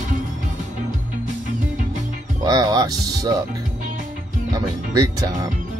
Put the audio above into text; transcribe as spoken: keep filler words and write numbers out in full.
Wow, I suck. I mean, big time.